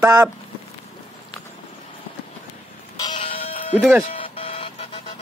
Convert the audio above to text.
Mantap. Itu guys.